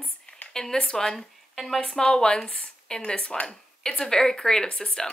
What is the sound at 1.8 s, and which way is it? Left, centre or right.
A woman's voice, centre.